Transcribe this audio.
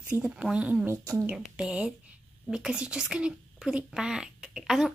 See the point in making your bed because you're just gonna put it back. I don't.